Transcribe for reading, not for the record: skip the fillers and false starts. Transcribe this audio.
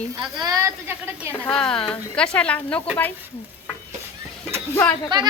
अगं, तुझ्याकडेच येणार. हा, कशाला? नको बाई. माझ्याकडे.